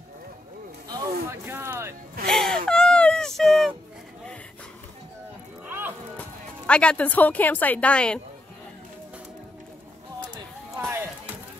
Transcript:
Oh my god. Oh shit. I got this whole campsite dying. Holy fire.